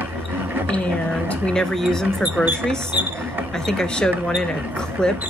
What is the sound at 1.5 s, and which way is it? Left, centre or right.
Speech, centre.